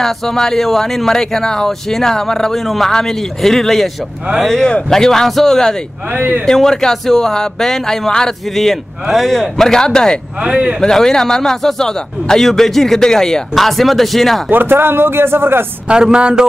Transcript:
Soomaaliya waa nin Maraykan ah oo Shiinaha ma rabo inuu macaamil iyo xiriir la yeesho. Laakiin waxaan soo ogaaday in warkaasi uu ahaa been ay mucaarad fidiyeen. Marka haddahe madaxweynaha maalmaha soo socda ayuu Beijing ka degahayaa, caasimadda Shiinaha. War Trump ma ogyahay safarkaas? Armaando.